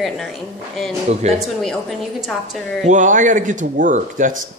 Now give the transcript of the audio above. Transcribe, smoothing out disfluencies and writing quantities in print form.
At 9, and that's when we open. You can talk to her. Well, I got to get to work. That's